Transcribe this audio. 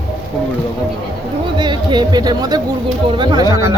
খেয়ে পেটের মধ্যে গুড় গুড় করবে না সকাল।